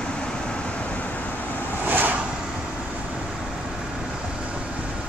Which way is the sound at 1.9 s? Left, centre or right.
Right.